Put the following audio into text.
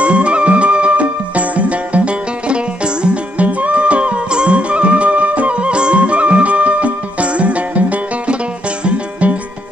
(no speech)